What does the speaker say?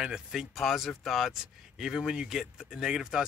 To think positive thoughts, even when you get negative thoughts.